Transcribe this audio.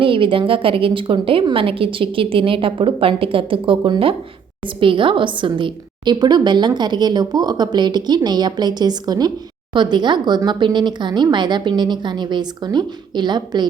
ఈ విధంగా కరిగించుకుంటే మనకి చిక్కీ తినేటప్పుడు పంటికి అతుక్కోకుండా క్రిస్పీగా వస్తుంది. ఇప్పుడు బెల్లం కరిగేలోపు ఒక ప్లేట్కి నెయ్యి అప్లై చేసుకొని కొద్దిగా గోధుమ పిండిని కానీ మైదా పిండిని కానీ వేసుకొని ఇలా ప్లేట్.